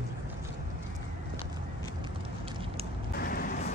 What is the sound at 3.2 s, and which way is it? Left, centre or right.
Music, left.